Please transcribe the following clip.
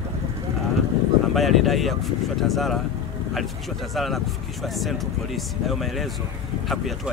Ambaye alidai ya kufikishwa Tazara, alifikishwa Tazara na kufikishwa Central Police, nayo maelezo hakuyatoa.